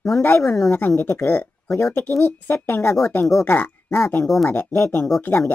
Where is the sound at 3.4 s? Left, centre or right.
Left.